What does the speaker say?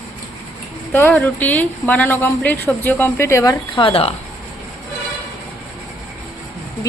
তো রুটি বানানো কমপ্লিট, সবজিও কমপ্লিট, এবার খাওয়া দাওয়া।